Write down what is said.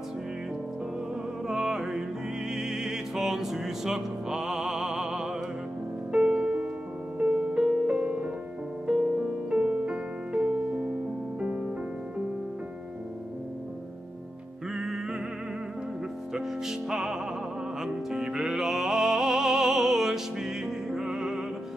Zither ein Lied von süßer Qual. Lüfte, spannt die blauen Schwingen.